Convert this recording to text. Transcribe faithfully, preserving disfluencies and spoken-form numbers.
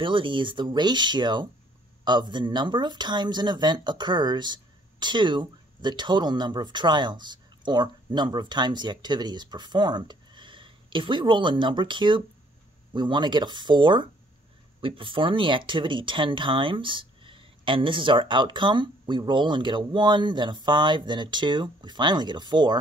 Probability is the ratio of the number of times an event occurs to the total number of trials, or number of times the activity is performed. If we roll a number cube, we want to get a four. We perform the activity ten times, and this is our outcome. We roll and get a one, then a five, then a two. We finally get a four.